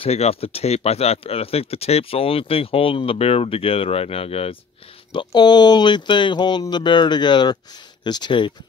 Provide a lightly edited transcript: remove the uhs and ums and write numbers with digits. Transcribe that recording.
Take off the tape. I think the tape's the only thing holding the bear together right now, guys. The only thing holding the bear together is tape.